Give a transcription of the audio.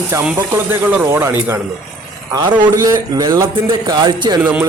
ചമ്പക്കുളത്തേക്കുള്ള റോഡാണ് ഈ കാണുന്നത്. ആ റോഡിലെ വെള്ളത്തിന്റെ കാഴ്ചയാണ് നമ്മൾ